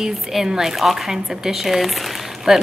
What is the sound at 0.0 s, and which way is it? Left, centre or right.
A woman's voice, centre.